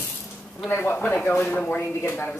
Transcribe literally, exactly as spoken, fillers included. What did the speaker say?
When I when I go in in the morning to get him out of his.